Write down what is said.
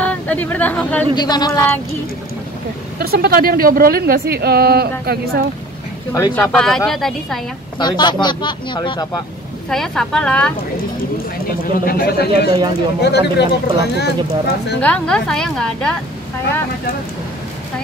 Tadi pertama kali ketemu lagi. Terus sempat ada yang diobrolin nggak sih Kak Gisel? Cuma nyapa aja tadi saya. Saling sapa. Saling sapa. Saya sapa lah. Mungkin bagi tadi ada yang diomongkan dengan pelaku penyebaran? Enggak, saya enggak ada. Saya.